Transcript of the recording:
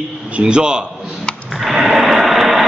请坐。